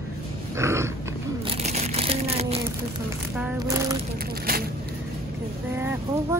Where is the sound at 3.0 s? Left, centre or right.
Centre.